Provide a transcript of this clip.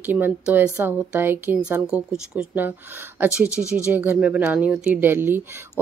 की मंथ तो ऐसा होता है कि इंसान को कुछ कुछ ना अच्छी अच्छी चीज़ें घर में बनानी होती है डेली।